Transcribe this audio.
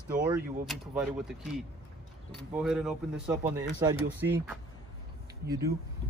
Door, you will be provided with the key. If we go ahead and open this up on the inside, you'll see you do.